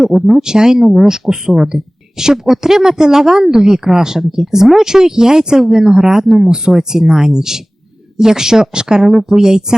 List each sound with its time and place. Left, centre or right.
0.0 s speech: centre